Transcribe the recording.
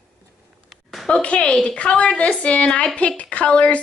Okay, to color this in, I picked colors